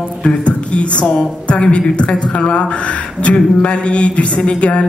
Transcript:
qui sont arrivés de très très loin, du Mali, du Sénégal.